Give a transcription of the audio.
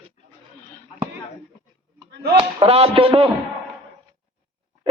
खराब चेंडू.